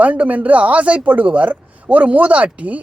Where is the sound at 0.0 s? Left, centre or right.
Right.